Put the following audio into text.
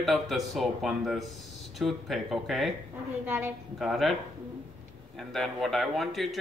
Of the soap on this toothpick, okay? Okay, got it. Got it? Mm-hmm. And then what I want you to